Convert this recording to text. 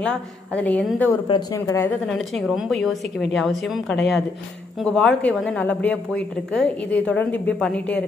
அதில் எந்த ஒரு பிரச்சனையும் கிடையாது. அதை நினச்சி நீங்கள் ரொம்ப யோசிக்க வேண்டிய அவசியமும் கிடையாது. உங்கள் வாழ்க்கை வந்து நல்லபடியாக போயிட்டுருக்கு. இது தொடர்ந்து இப்படியே பண்ணிகிட்டே.